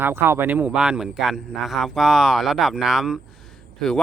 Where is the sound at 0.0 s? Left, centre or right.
Right.